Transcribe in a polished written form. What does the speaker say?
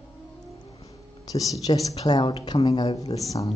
to suggest cloud coming over the sun.